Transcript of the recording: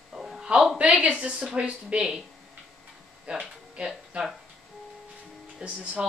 Oh, how big is this supposed to be? Go, get, no. This is hard.